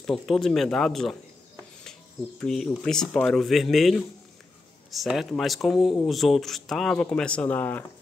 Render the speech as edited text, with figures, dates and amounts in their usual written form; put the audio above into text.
Estão todos emendados, ó. O principal era o vermelho, certo? Mas como os outros estavam começando a